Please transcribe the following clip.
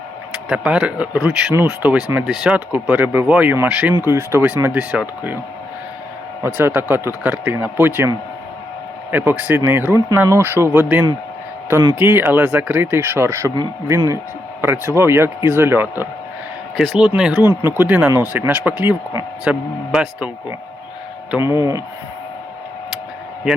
Тепер ручну 180-ку перебиваю машинкою 180-кою. Оце така тут картина. Потім епоксидний ґрунт наношу в один тонкий, але закритий шар, щоб він працював як ізолятор. Кислотний ґрунт, ну куди наносить? На шпаклівку? Це без толку. Тому я